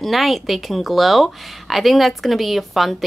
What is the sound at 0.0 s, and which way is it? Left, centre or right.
A woman's voice, centre.